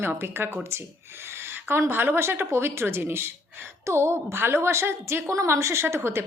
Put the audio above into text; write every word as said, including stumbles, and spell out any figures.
অপেক্ষা করছি, কারণ ভালোবাসা একটা পবিত্র জিনিস। তো ভালোবাসা যে কোনো মানুষের সাথে হতে।